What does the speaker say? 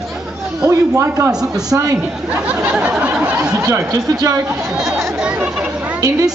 All you white guys look the same. Just a joke, just a joke. In this